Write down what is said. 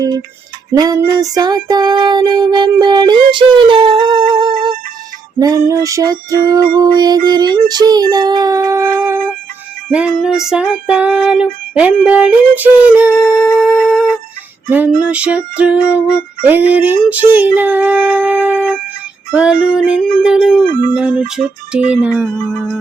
నన్ను సాతాను వెంబడించిన, నన్ను శత్రువు ఎదిరించిన, నన్ను సాతాను వెంబడించిన, నన్ను శత్రువు ఎదిరించిన, పలు నిందలు నన్ను చుట్టిన.